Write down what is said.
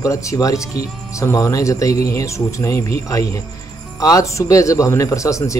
पर अच्छी बारिश की संभावनाएं जताई गई हैं, सूचनाएं भी आई हैं। आज सुबह जब हमने प्रशासन से